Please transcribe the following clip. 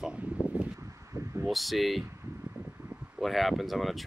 We'll see what happens. I'm gonna try.